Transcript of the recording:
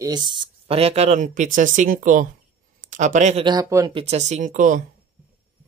Is pareha karon petsa 5. Pareha kagahapon petsa 5.